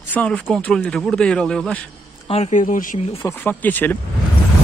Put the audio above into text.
Sunroof kontrolleri burada yer alıyorlar. Arkaya doğru şimdi ufak ufak geçelim.